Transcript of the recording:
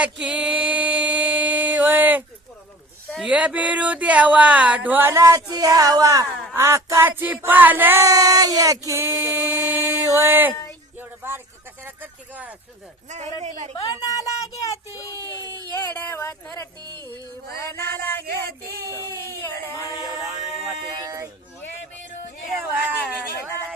की ओय ये बिरू देवा ढोलाची हवा आकाची पाल की ओय. एवढं बारीक कशाला करते ग सुंदर? बनाला घेती येडव तरटी, बनाला घेती येडव. ये बिरू देवा.